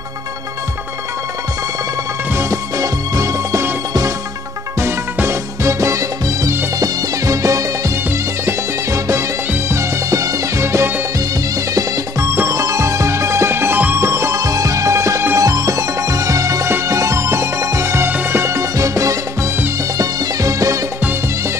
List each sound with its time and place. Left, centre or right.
2.3 s music: right
4.7 s music: right
12.4 s music: right
13.9 s music: right